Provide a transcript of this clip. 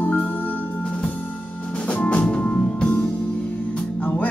And